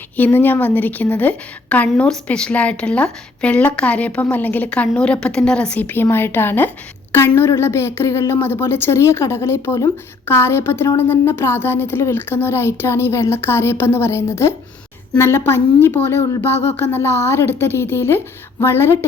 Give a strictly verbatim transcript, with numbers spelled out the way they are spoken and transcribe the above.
ഇന്ന് ഞാൻ വന്നിരിക്കുന്നത് കണ്ണൂർ സ്പെഷ്യലായിട്ടുള്ള വെള്ളക്കാരയപ്പം അല്ലെങ്കിൽ കണ്ണൂരപ്പത്തിന്റെ റെസിപ്പിയുമായിട്ടാണ്. കണ്ണൂരുള്ള ബേക്കറികളിലും അതുപോലെ ചെറിയ കടകളിൽ പോലും കാരയപ്പത്തിനോട് തന്നെ പ്രാധാന്യത്തിൽ വിൽക്കുന്ന ഒരു ഐറ്റമാണ് ഈ വെള്ളക്കാരയപ്പം എന്ന് പറയുന്നത്. നല്ല പഞ്ഞി പോലെ ഉൾഭാഗമൊക്കെ നല്ല ആരെടുത്ത രീതിയിൽ വളരെ.